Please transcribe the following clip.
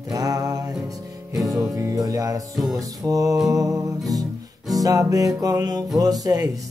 Trás. Resolvi olhar as suas fotos, saber como você está.